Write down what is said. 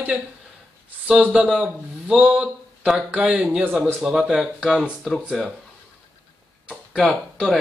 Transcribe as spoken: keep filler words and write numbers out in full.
Создана вот такая незамысловатая конструкция, которая